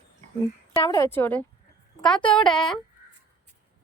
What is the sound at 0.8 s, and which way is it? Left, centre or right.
A woman's voice, centre.